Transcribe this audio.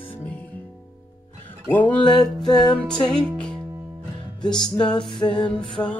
Me. Won't let them take this nothing from.